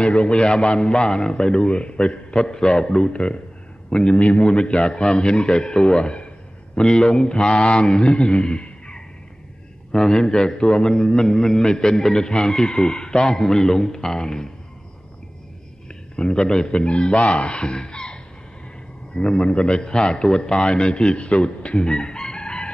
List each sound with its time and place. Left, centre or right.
0.0 s a man's voice: left
9.9 s a man's voice: centre
15.9 s a man's voice: centre
21.7 s chicken: left